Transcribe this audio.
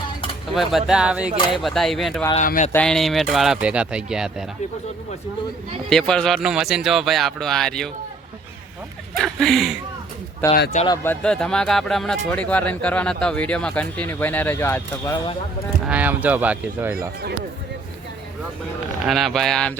તો ભાઈ, બધા આવી ગયા, એ બધા ઇવેન્ટ વાળા. અમે ત્રણ ઇવેન્ટ વાળા ભેગા થઈ ગયા અત્યારે. પેપર શોટનું મશીન જો ભાઈ, આપણું આ રહ્યું. તો ચલો, બધો ધમાકા આપણે હમણાં થોડીક વાર રહીને કરવાના, તો વિડીયોમાં કન્ટિન્યુ બન્યા રહેજો આજ તો, બરોબર? હા, આમ જો, બાકી જોઈ લો. અને ભાઈ, આમ.